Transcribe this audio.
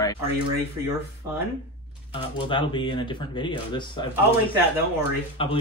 Are you ready for your fun? Well, that'll be in a different video. I'll link that, don't worry. I believe.